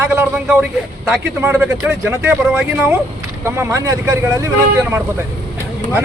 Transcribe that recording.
ಆಗಲಾರ್ದಂಗೆ ಅವರಿಗೆ ತಾಕೀತು ಮಾಡ್ಬೇಕಂತೇಳಿ ಜನತೆಯ ಪರವಾಗಿ ನಾವು ತಮ್ಮ ಮಾನ್ಯ ಅಧಿಕಾರಿಗಳಲ್ಲಿ ವಿನಂತಿಯನ್ನು ಮಾಡ್ಕೋತಾ ಇದ್ದೀವಿ.